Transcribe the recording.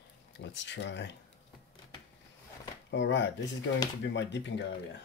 Let's try. Alright, this is going to be my dipping area.